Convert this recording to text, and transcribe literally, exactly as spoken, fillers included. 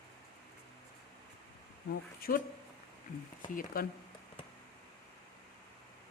หกชุด ขีดก่อน